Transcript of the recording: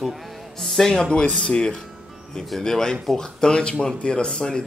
Sem adoecer, entendeu? É importante manter a sanidade.